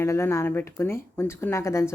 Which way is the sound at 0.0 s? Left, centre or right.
Left.